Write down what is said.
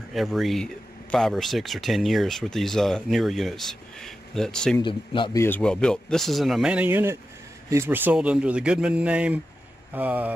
Every 5 or 6 or 10 years with these newer units that seem to not be as well built. This is an Amana unit. These were sold under the Goodman name.